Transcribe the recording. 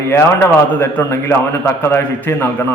ഏവന്റെ ഭാഗത്ത് തെറ്റുണ്ടെങ്കിലും അവന് തക്കതായ ശിക്ഷയും നൽകണം.